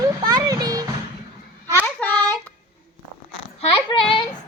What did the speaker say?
Pardi. Hi fi. Hi friends.